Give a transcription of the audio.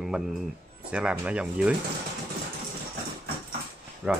Mình sẽ làm ở dòng dưới. Rồi.